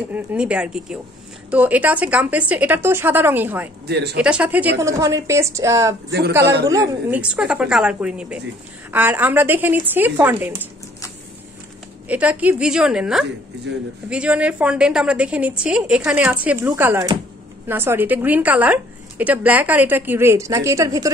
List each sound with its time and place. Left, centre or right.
0.1 s a woman's voice: centre
3.8 s speech: right
4.2 s a woman's voice: centre
6.4 s speech: right
6.7 s a woman's voice: centre
12.1 s a woman's voice: centre